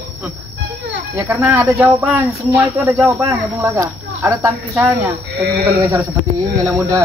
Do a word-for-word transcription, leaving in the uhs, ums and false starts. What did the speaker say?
Ya karena ada jawabannya, semua itu ada jawabannya, Bung Laga. Ada tangkisannya. Tapi bukan dengan cara seperti ini, anak muda.